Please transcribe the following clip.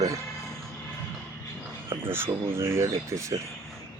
আপনার সবুজ এরিয়া দেখতেছেন।